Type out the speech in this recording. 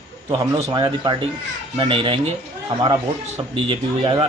तो हम लोग समाजवादी पार्टी में नहीं रहेंगे, हमारा वोट सब बीजेपी को जाएगा।